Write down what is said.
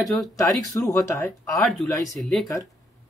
जो तारीख शुरू होता है 8 जुलाई से लेकर।